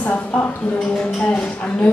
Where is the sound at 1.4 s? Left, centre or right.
Left.